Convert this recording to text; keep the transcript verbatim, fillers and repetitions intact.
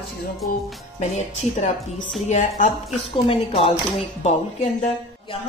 चीज़ों को मैंने अच्छी तरह पीस लिया है। अब इसको मैं निकालती हूँ एक बाउल के अंदर। यहाँ।